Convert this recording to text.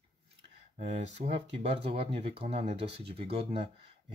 Słuchawki bardzo ładnie wykonane, dosyć wygodne.